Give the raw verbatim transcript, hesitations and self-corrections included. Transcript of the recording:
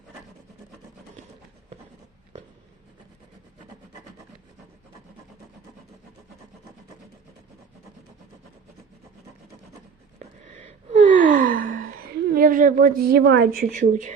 Я вже вот зіваю чуть-чуть.